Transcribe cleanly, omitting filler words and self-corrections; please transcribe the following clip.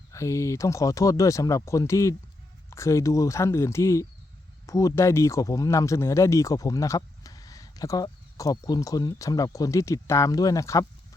ต้องขอโทษด้วยสำหรับคนที่ เคยดูท่านอื่นที่ พูดได้ดีกว่าผมนำเสนอได้ดีกว่าผมนะครับ แล้วก็ขอบคุณคนสำหรับคนที่ติดตามด้วยนะครับ